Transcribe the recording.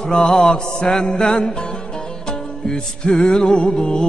Toprak senden üstün olur.